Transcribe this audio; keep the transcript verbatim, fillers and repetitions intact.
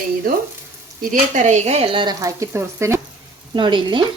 ಇದು ಇದೇ ಥರ ಈಗ ಎಲ್ಲರೂ ಹಾಕಿ ತೋರಿಸ್ತೇನೆ ನೋಡಿ ಇಲ್ಲಿ.